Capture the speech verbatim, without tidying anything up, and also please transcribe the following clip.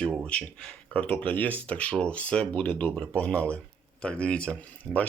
Овочі. Картопля є, так що все буде добре. Погнали. Так, дивіться, бачите.